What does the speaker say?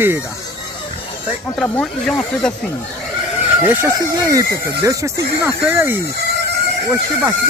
Isso aí contra bom e já uma feira assim. Deixa eu seguir aí, pessoal. Deixa eu seguir na feira aí. Hoje tem bastante.